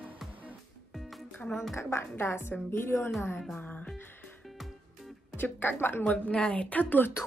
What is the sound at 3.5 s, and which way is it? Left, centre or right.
Music, left.